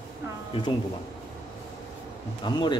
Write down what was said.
아. 요 정도만. 앞머리에.